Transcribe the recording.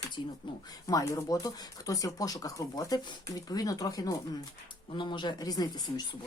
Офіційно, ну, має роботу, хтось є в пошуках роботи, і відповідно трохи, ну, воно може різнитися між собою.